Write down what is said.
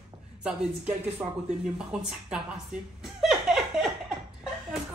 Sa vle di kèlkeswa kote m ye, m pa konn sa k ka pase. Èske.